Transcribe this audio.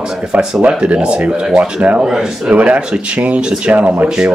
If I selected it and say watch now, it would actually change the channel on my cable.